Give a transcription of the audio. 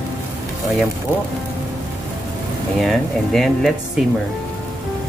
So, ayan po. Ayan. And then, let's simmer.